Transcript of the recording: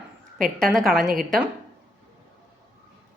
പെട്ടെന്ന് കളഞ്ഞു കിട്ടും.